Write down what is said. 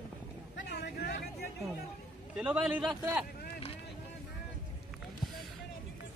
चलो भाई, लीड रखते।